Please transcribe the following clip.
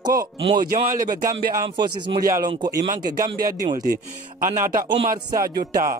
Ko moo jamaa le be Gambia Armed Forces minnu ye a loŋ ko i maŋ ke Gambia diŋolu ti. A naata Omar Sajo taa,